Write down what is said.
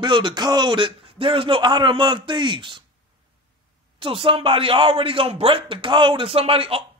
Build a code that there is no honor among thieves. So somebody already gonna break the code and somebody.